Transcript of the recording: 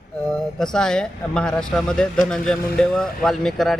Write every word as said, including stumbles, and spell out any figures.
अ, कसं आहे, महाराष्ट्रामध्ये धनंजय मुंडे व वाल्मिक कराड.